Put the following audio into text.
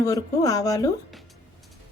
వరకు ఆవాలు.